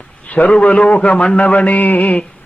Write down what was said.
சர்வலோக மன்னவனே.